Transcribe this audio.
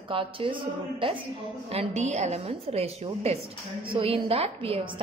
Cauchy's root test and D elements ratio test. So in that we have